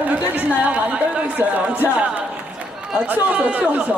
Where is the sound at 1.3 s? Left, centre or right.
Right.